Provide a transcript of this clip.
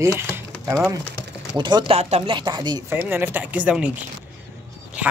تمام، وتحط على التمليح تحديق، فاهمني؟ هنفتح الكيس ده ونيجي.